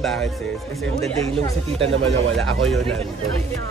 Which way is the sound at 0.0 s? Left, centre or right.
Centre.